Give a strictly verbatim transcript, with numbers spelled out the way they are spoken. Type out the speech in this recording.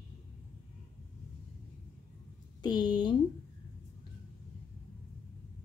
तीन।